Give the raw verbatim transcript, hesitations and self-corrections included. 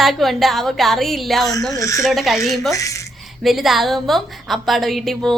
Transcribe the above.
ണ്ട് അവൾക്ക് അറിയില്ല ഒന്നും. ഇച്ചിരി കൂടെ കഴിയുമ്പം, വലുതാകുമ്പം അപ്പാടെ വീട്ടിൽ പോകും.